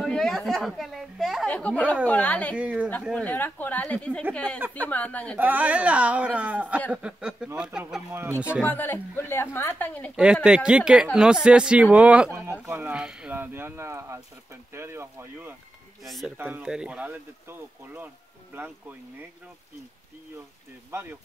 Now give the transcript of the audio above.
Yo ya sé lo que le Es como los corales, las culebras corales dicen que encima andan el ¡Ay, Laura! Nosotros fuimos No sé. Cuando les matan y les cortan la cabeza, Quique, no sé si vos... Fuimos con la Diana al serpenterio bajo ayuda. Y allí están los corales de todo color, blanco y negro, pintillos de varios.